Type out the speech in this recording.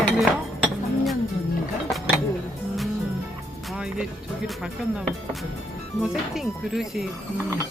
그래요? 3년 전인가? 아, 이게 저기로 바뀌었나 보다. 뭐 세팅 그릇이.